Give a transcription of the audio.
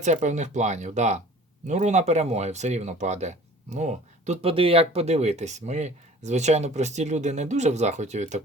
Певних планів, да. Ну, руна перемоги все рівно падає. Ну, тут як подивитись. Ми, звичайно, прості люди не дуже в захваті від такого.